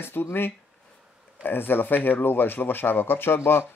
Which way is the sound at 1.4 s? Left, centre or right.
Left.